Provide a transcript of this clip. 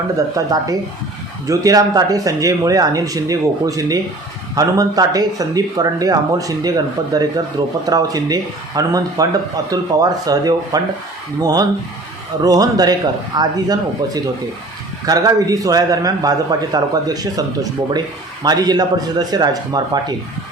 दत्ता ताटे, ज्योतिराम ताटे, संजय मुळे, अनिल शिंदे, गोकुळ शिंदे, हनुमंत ताटे, संदीप करंडे, अमोल शिंदे, गणपत दरेकर, द्रौपदराव शिंदे, हनुमंत फंड, अतुल पवार, सहदेव फंड, रोहन दरेकर आदी जण उपस्थित होते. खरगा विधी सोहळ्यादरम्यान भाजपाचे तालुकाध्यक्ष संतोष बोबडे, माजी जिल्हा परिषद सदस्य राजकुमार पाटील.